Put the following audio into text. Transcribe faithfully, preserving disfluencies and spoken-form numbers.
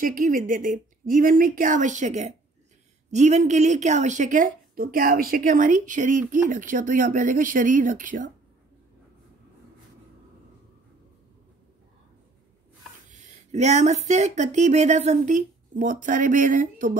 की विद्यते। जीवन में क्या आवश्यक है, जीवन के लिए क्या आवश्यक है? तो क्या आवश्यक है? हमारी शरीर की रक्षा। तो यहाँ पे आ जाएगा शरीर रक्षा। व्यायामस्य कति भेदा सन्ति? बहुत सारे भेद हैं। तो।